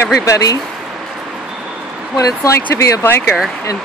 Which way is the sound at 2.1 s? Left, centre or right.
Left.